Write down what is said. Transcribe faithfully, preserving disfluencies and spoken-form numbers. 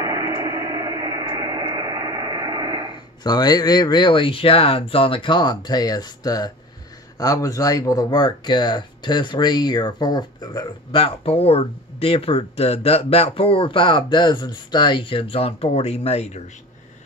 So it, it really shines on a contest. Uh, I was able to work uh, two, three, or four, about four different, uh, about four or five dozen stations on forty meters.